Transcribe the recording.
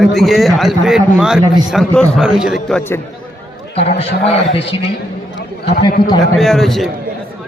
একদিকে Alfred, mark, সন্তোষরা রয়েছে দেখতে পাচ্ছেন। কারণ সময় আর বেশি নেই, আপনি একটু তাড়াতাড়ি রয়েছে।